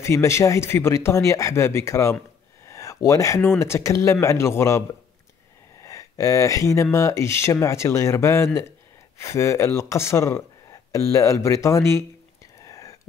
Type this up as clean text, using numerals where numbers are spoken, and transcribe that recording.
في مشاهد في بريطانيا أحبابي الكرام، ونحن نتكلم عن الغراب. حينما اجتمعت الغربان في القصر البريطاني.